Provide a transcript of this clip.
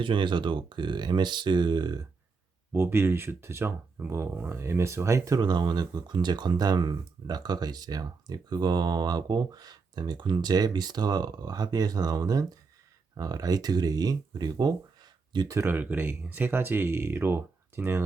중에서도 그 MS 모빌 슈트죠. 뭐 MS 화이트로 나오는 그 군제 건담 라카가 있어요. 그거하고 그다음에 군제 미스터 하비에서 나오는 light gray 그리고 neutral gray 세 가지로 진행을.